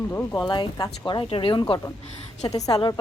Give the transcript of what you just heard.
সুন্দর গলায় কাজ করা, এটা রেয়ন কটন, সাথে সালোয়ার।